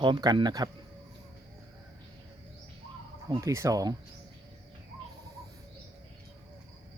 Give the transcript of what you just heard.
ร้อมกันนะครับ ห้องที่สอง